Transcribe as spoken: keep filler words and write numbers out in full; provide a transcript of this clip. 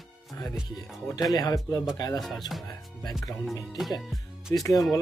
हाँ देखिए होटल यहाँ पे पूरा बाकायदा सर्च हो रहा है बैकग्राउंड में, ठीक है। तो इसलिए मैं बोला।